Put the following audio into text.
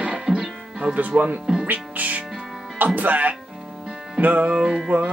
How does one reach up there? No one.